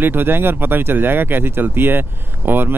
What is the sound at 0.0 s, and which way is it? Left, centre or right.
Speech, right.